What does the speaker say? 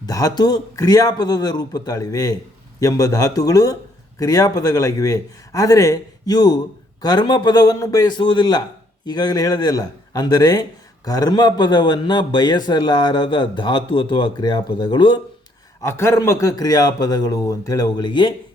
ಧಾತು ಕ್ರಿಯಾಪದದ ರೂಪ ತಾಳಿವೆ ಎಂಬ ಧಾತುಗಳು ಕ್ರಿಯಾಪದಗಳಾಗಿವೆ. ಆದರೆ ಇವು ಕರ್ಮಪದವನ್ನು ಬಯಸುವುದಿಲ್ಲ. ಈಗಾಗಲೇ ಹೇಳದೆ ಅಲ್ಲ. ಅಂದರೆ ಕರ್ಮಪದವನ್ನು ಬಯಸಲಾರದ ಧಾತು ಅಥವಾ ಕ್ರಿಯಾಪದಗಳು ಅಕರ್ಮಕ ಕ್ರಿಯಾಪದಗಳು ಅಂಥೇಳಿ ಅವುಗಳಿಗೆ.